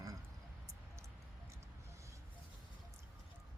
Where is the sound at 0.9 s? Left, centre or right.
Right.